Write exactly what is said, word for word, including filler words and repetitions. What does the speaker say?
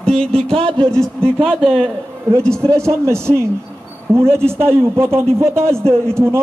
The, the card, regis- the card uh, registration machine will register you, but on the voters' day, it will not.